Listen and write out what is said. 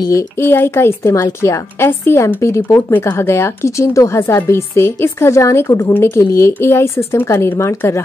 लिए AI का इस्तेमाल किया। SCMP report में कहा गया कि चीन 2020 से इस खजाने को ढूंढने के लिए AI system का निर्माण कर रहा।